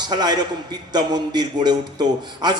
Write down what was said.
এরকম বিদ্যা মন্দির গড়ে উঠতো। আজ।